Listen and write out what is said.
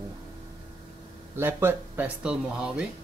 Leopard Pastel Mojave.